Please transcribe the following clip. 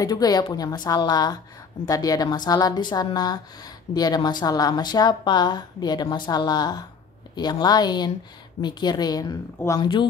Juga ya punya masalah, entah dia ada masalah di sana, dia ada masalah sama siapa, dia ada masalah yang lain, mikirin uang juga.